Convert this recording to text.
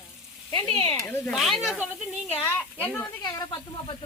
ஏண்டி வாங்க சொல்றது நீங்க என்ன வந்து கேக்குற பத்துமா பத்து.